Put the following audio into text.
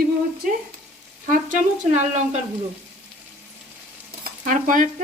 দিব হচ্ছে হাফ চামচ লাল লঙ্কার গুঁড়ো আর কয়েকটা।